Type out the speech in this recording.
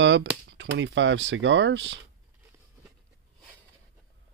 Club 25 cigars.